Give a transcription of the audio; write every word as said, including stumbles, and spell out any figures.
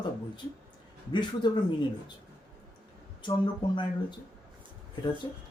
কথা বলছি, বৃহস্পতি আপনার মিনে রয়েছে, চন্দ্রকন্যায় রয়েছে, এটা হচ্ছে।